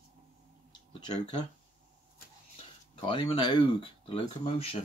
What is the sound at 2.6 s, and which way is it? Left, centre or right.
Speech, left.